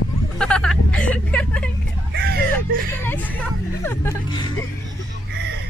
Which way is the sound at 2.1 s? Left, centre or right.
Right.